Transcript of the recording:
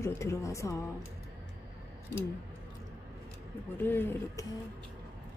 들어가서 이거를 이렇게.